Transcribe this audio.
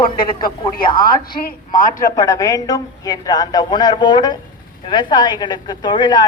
கொண்டிருக்கக்கூடிய ஆட்சி மாற்றப்பட வேண்டும் என்ற அந்த உணர்வோடு விவசாயிகளுக்கு தொழிலாளர்.